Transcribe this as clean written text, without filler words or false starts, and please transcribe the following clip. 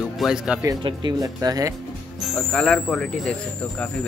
Look wise काफ़ी attractive लगता है और कलर क्वालिटी देख सकते हो काफ़ी।